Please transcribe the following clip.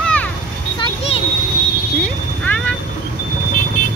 Sakit.